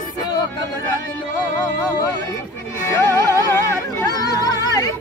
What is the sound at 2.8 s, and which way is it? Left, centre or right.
Music, left.